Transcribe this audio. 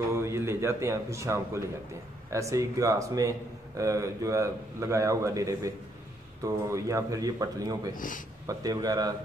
तो ये ले जाते हैं, फिर शाम को ले जाते हैं। ऐसे ही घास में जो है लगाया हुआ डेरे पे, तो या फिर ये पटलियों पे पत्ते वगैरह।